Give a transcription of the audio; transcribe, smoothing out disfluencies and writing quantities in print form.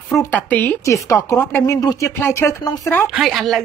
Frutati ជាស្ករគ្រាប់ដែលមានរសជាតិផ្លែឈើក្នុងស្រុកហើយឥឡូវ។